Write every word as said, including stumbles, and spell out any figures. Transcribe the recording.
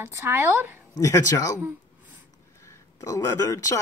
Child? Yeah, child. The leather child.